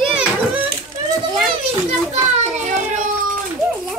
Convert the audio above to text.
Non devi strappare.